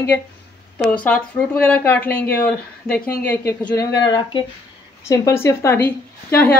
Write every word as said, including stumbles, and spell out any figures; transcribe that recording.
तो साथ फ्रूट वगैरह काट लेंगे और देखेंगे कि खजूरें वगैरह रख के सिंपल सी अफ्तारी क्या है।